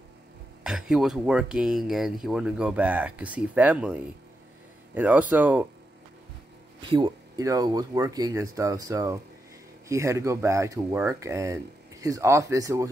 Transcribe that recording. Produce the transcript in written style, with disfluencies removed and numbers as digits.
He was working and he wanted to go back to see family. And also, he was working and stuff, so he had to go back to work, and his office, it was